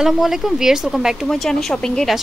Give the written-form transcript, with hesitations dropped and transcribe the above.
আসসালামু আলাইকুম viewers, welcome back to my channel shopping guide.